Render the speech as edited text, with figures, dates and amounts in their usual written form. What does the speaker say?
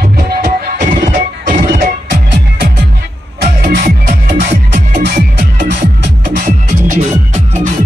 DJ.